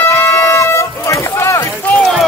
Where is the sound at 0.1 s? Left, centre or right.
Left.